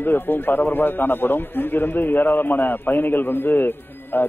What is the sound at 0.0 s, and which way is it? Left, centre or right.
A man's voice, left.